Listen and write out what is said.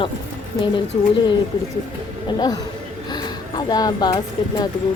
ഞാനൊരു ചൂല് കയ്യിൽ പിടിച്ച് കണ്ടോ, അതാ ബാസ്ക്കറ്റിനകത്ത്.